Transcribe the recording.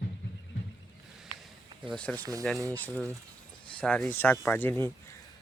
એવા સરસ મજાની સારી શાકભાજીની.